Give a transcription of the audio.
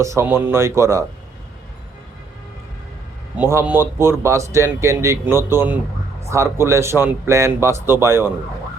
সমন্বয় করা। মোহাম্মদপুর বাসস্ট্যান্ড কেন্দ্রিক নতুন সার্কুলেশন প্ল্যান বাস্তবায়ন।